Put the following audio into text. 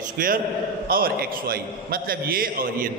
Square और xy, मतलब ये और ये।